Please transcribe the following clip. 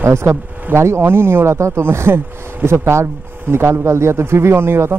इसका गाड़ी ऑन ही नहीं हो रहा था, तो मैं ये सब तार निकाल विकाल दिया तो फिर भी ऑन नहीं हो रहा था।